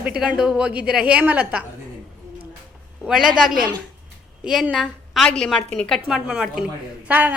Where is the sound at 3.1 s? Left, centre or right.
Centre.